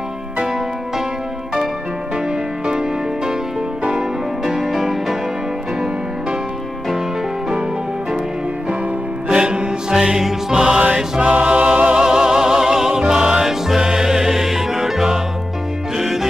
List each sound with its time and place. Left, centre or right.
2.2 s music: centre
4.5 s music: centre
9.3 s music: right
12.0 s music: centre